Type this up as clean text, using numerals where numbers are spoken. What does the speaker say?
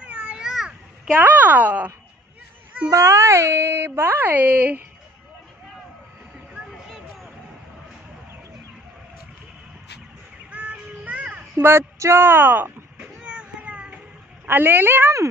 क्या? Bye bye बच्चा, ले ले हम।